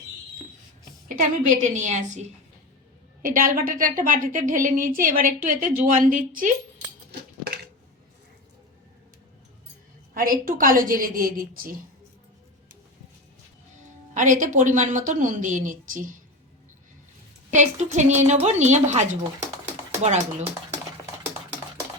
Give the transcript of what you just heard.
এটা আমি বেটে নিয়ে আসি। এই ডাল বাটাটা একটা বাটিতে ঢেলে নিয়েছি। এবার একটু এতে জোয়ান দিচ্ছি আর একটু কালো জিরে দিয়ে দিচ্ছি, আর এতে পরিমাণ মতো নুন দিয়ে নিচ্ছি। এটা একটু ফেনিয়ে নেবো, নিয়ে ভাজবো বড়াগুলো।